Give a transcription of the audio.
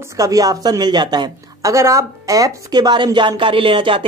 का भी ऑप्शन मिल जाता है। अगर आप ऐप्स के बारे में जानकारी लेना चाहते